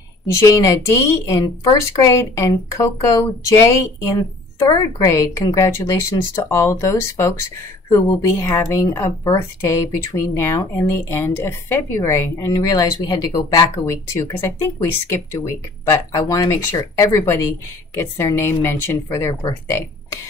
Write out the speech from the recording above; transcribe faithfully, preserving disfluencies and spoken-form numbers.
Jana D in first grade, and Coco J in third grade. Congratulations to all those folks who will be having a birthday between now and the end of February. And realize we had to go back a week too, because I think we skipped a week, but I want to make sure everybody gets their name mentioned for their birthday.